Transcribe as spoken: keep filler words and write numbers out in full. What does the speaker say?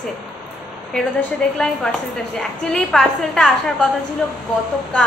ফেরত এসে দেখলাম এই পার্সেলটা এসেছে। অ্যাকচুয়ালি এই পার্সেলটা আসার কথা ছিল গতকাল।